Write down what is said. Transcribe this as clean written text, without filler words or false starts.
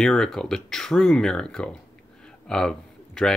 Miracle, the true miracle of